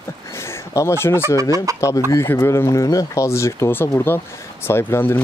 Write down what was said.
Ama şunu söyleyeyim. Tabii büyük bir bölümünü azıcık da olsa buradan sahiplendirmiş.